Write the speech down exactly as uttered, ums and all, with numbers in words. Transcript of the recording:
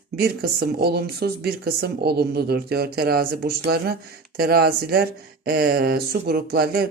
Bir kısım olumsuz, bir kısım olumludur diyor terazi burçlarını. Teraziler e, su gruplarıyla.